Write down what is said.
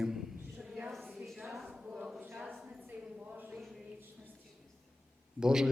Щоб я в свій час була учасницею Божої вічності. Божої.